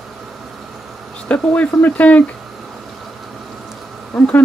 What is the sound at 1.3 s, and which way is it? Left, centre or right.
Speech, left.